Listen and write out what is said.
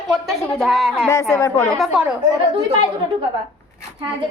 পড়তে সুবিধা। হ্যাঁ হ্যাঁ। ব্যাস, এবার পড়ো। এবার পড়ো। এবার দুই পায়ে দুটো ঢুকাবা। হ্যাঁ।